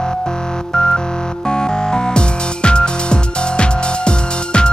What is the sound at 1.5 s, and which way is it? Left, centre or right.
Music, left.